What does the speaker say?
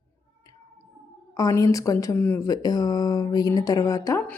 Onions కొంచెం వేగిన తర్వాత.